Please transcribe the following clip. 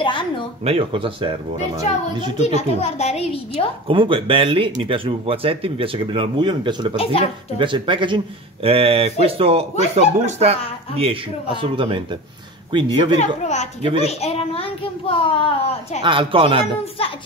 Vedranno. Ma io a cosa servo oramai? Perciò voi Dici tutto tu. continuate A guardare i video. Comunque, belli, mi piacciono i pupazzetti, mi piace che brillano al buio, mi piacciono le patatine, mi piace il packaging. Questo busta 10, assolutamente. Quindi io vi ricordo. Approvati, che poi erano anche un po', cioè, Ah, al Conad.